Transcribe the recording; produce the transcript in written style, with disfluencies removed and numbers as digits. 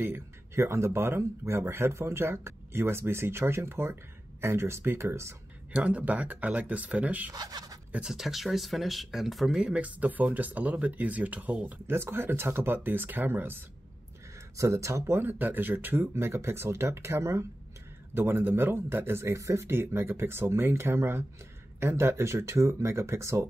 Here on the bottom, we have our headphone jack, USB-C charging port, and your speakers. Here on the back, I like this finish. It's a texturized finish, and for me, it makes the phone just a little bit easier to hold. Let's go ahead and talk about these cameras. So the top one, that is your 2 megapixel depth camera. The one in the middle, that is a 50 megapixel main camera, and that is your 2 megapixel